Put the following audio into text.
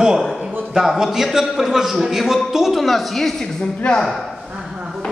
Вот, да, вот я тут подвожу. И вот тут у нас есть экземпляр. Ага.